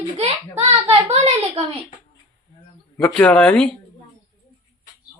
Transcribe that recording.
काय बोलायले का मी? गपची झाडा आली.